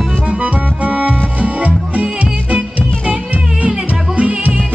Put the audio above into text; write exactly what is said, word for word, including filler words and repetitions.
Dragul meu de tine, lele, dragul meu.